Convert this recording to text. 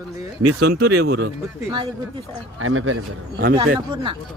మీ సొంతూరు ఏ ఊరు? మాది గుత్తి సార్. ఆమె పేరు? ఆమె పేరు? అన్నపూర్ణ.